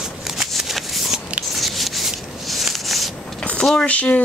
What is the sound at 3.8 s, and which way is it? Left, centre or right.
Speech, left.